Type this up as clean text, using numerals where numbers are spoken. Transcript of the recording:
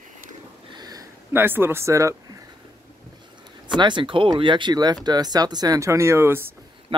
Nice little setup. It's nice and cold. We actually left south of San Antonio. It was